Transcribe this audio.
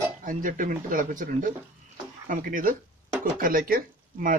5-8 minute തിളപ്പിച്ചിട്ടുണ്ട്. നമുക്കിനി ഇത് കുക്കറിലേക്ക് മാറ്റാം.